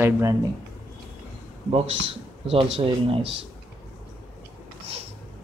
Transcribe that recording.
Branding. Box is also very nice.